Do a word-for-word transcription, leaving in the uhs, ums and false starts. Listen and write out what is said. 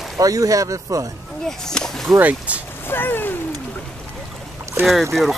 Are you having fun? Yes. Great. Boom. Very beautiful.